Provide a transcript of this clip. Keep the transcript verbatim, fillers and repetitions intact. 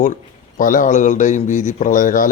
പല ആളുകളുടെയും ഭീതി പ്രളയകാലം.